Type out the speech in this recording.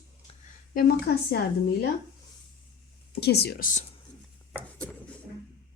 Ve makas yardımıyla kesiyoruz.